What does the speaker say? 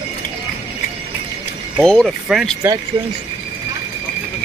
All the French veterans.